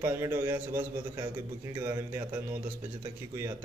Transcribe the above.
5 minute हो गया। सुबह सुबह तो खैर कोई बुकिंग करवाने में नहीं आता, 9-10 बजे तक ही कोई आता।